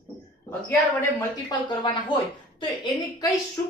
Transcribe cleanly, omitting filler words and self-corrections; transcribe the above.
11 વડે મલ્ટીપલ કરવાના હોય તો એની કઈ